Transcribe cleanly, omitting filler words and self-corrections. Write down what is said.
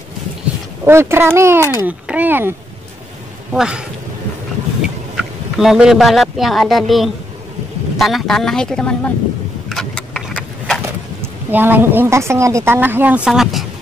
Ultraman, keren. Wah, mobil balap yang ada di tanah-tanah itu teman-teman, yang lintasannya di tanah yang sangat